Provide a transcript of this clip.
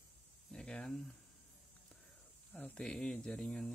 Ya kan? LTE jaringannya.